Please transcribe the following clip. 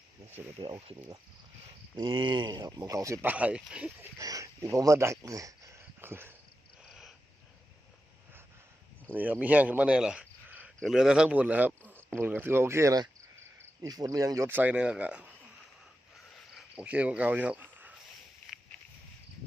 นี่สิไปเอาขึ้นก็ นี่ครับ หม่องเขาสิตาย นี่ผมมาดัก นี่ครับ มีแฮงขึ้นมาแน่ล่ะ ก็เหลือแต่ทางพุ้นแหละครับ พุ้นก็ถือว่าโอเคนะ มีฝนมีหยังหยดใส่แน่ก็โอเคกว่าเก่าอยู่ครับ